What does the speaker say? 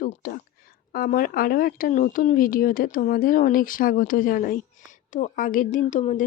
টুকটাক। আমার আরও একটা নতুন ভিডিওতে তোমাদের অনেক স্বাগত জানাই। তো আগের দিন তোমাদের